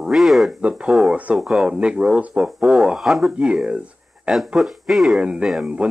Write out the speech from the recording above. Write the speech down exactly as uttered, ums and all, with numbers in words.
Reared the poor so-called Negroes for four hundred years and put fear in them when.